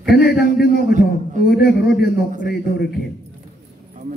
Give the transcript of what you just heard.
Kɛnɛ da̱ŋ di nhɔk tɔ̱ ɛ ɣöö dee kɛ rɔ̱diɛn nhɔk rɛy dho̱rikiɛn.